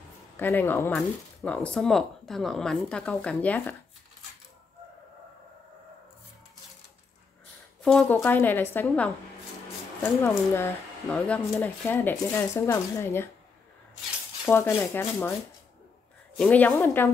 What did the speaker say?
Cây này ngọn mảnh, ngọn số 1, ta ngọn mảnh, ta câu cảm giác ạ. Phôi của cây này là sáng vòng nổi gân như này, khá là đẹp nha, cây này sáng vòng thế này nha. Phôi cây này khá là mới. Những cái giống bên trong.